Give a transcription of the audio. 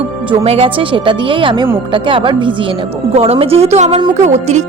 জমে গেছে, সেটা দিয়েই আমি মুখটাকে আবার ভিজিয়ে নেব। গরমে যেহেতু আমার মুখে অতিরিক্ত